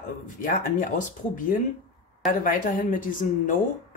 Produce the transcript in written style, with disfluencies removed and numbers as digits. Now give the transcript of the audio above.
Ja, an mir ausprobieren. Ich werde weiterhin mit diesem No.